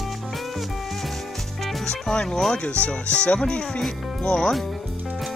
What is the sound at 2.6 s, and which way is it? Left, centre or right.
Speech, left.